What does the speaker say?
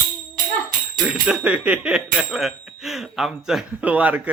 विठ्ठल विठ्ठल. आमचा वारकरी.